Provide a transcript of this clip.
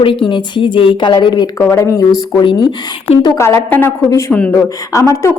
করে কিনেছি যে এই কালারের বেড কভার আমি ইউজ করিনি, কিন্তু কালারটা না খুবই সুন্দর। আমার তো।